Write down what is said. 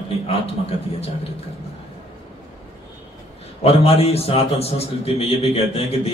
अपनी आत्मा का दिया जागृत करना है। और हमारी सनातन संस्कृति में ये भी कहते हैं कि।